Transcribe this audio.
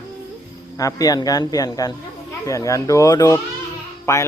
อ่ะเปลี่ยนกันเปลี่ยนกัน เปลี่ยนกันดูดู ไป